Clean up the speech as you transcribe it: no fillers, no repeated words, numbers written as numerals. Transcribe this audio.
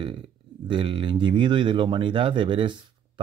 del individuo y de la humanidad, deberes.